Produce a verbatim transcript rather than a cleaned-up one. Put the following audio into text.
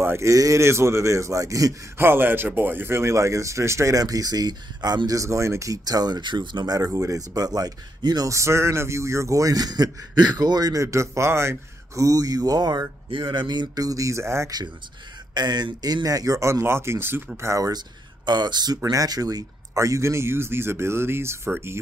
Like, it is what it is. Like, holla at your boy. You feel me? Like, it's straight N P C. I'm just going to keep telling the truth no matter who it is. But, like, you know, certain of you, you're going to, you're going to define who you are, you know what I mean, through these actions. And in that, you're unlocking superpowers uh, supernaturally. Are you gonna use these abilities for evil?